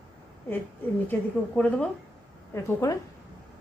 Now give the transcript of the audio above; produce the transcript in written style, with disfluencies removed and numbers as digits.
এর নিচের দিকেও করে দেবো এরকম করে।